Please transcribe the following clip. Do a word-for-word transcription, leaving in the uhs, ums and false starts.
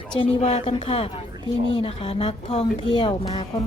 เจนีวากันค่ะ ที่นี่นะคะนักท่องเที่ยวมาค่อน